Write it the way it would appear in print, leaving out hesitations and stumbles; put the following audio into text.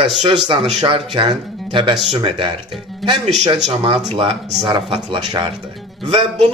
Söz danışarkən təbəssüm edərdi. Həmişə camaatla zarafatlaşardı. Və bunu